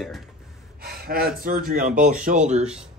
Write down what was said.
I had surgery on both shoulders.